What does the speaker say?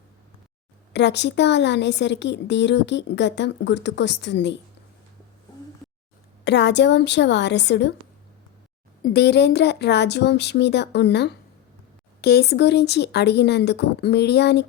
రక్షిత అలా అనేసరికి ధీరుకి గతం గుర్తుకొస్తుంది. రాజవంశ వారసుడు ధీరేంద్ర రాజవంశ్ మీద ఉన్న కేసు గురించి అడిగినందుకు మీడియాని.